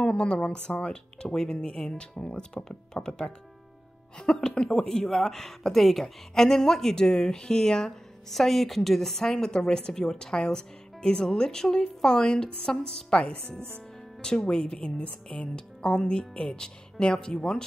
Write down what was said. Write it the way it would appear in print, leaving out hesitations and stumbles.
I'm on the wrong side to weave in the end. Oh, let's pop it back. I don't know where you are, but there you go. And then what you do here, so you can do the same with the rest of your tails, is literally find some spaces to weave in this end on the edge. Now, if you want